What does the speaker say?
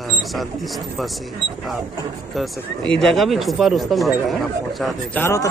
शांति स्तूपा से आप कर सकते हैं। ये जगह भी छुपा रुस्तम जगह है। पहुंचा देगा। चारों तरफ।